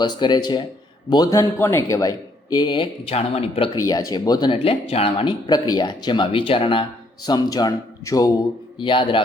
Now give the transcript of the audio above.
કરે છે. બોધન કોને કહેવાય? એ એક જાણવાની પ્રક્રિયા છે. બોધન એટલે જાણવાની પ્રક્રિયા, જેમાં વિચારણા, સમજણ, જોવું, યાદ.